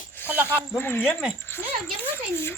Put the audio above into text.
คนละคำ แล้วมึงเรียนไหม เนี่ยเก็บไว้ใส่นี้